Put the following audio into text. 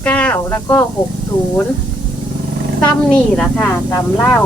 9 แล้วก็ 60 ซ้ำนี่ล่ะค่ะ ตำลาว